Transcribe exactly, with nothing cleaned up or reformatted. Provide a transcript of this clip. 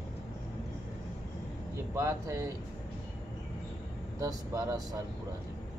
ये बात है दस बारह साल पुरानी।